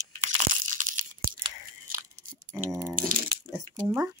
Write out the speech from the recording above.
espuma.